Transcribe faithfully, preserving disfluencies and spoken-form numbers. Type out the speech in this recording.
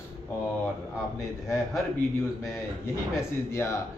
और आपने जो है हर वीडियोस में यही मैसेज दिया।